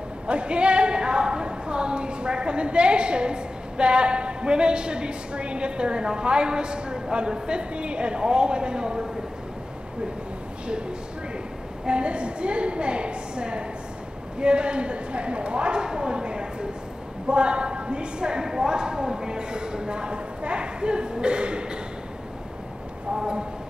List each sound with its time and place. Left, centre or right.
0.3 s a woman's voice: right
11.8 s a woman's voice: right